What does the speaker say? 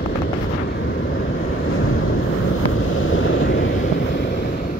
(no speech)